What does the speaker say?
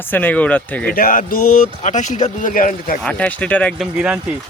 আছেন এই গরুটার থেকে? এটা দুধ 28 লিটার দুধের গ্যারান্টি থাকবে। 28 লিটার একদম গ্যারান্টি।